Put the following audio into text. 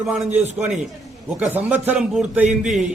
నిర్మాణం చేసుకొని ఒక సంవత్సరం పూర్తయింది.